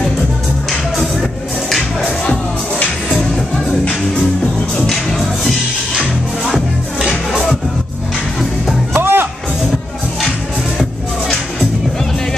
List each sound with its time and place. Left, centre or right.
3.1 s music: centre
4.7 s music: centre
6.5 s music: centre
8.9 s music: right